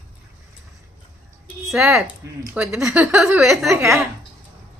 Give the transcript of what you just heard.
Sir, கொஞ்ச நேரம் பேசுங்க.